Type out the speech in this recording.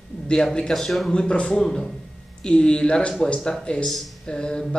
De aplicación muy profundo? Y la respuesta es